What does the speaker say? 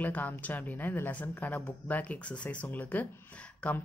காமிச்சேன் அப்படின்னா இந்த லெசனுக்கான book back exercise உங்களுக்கு.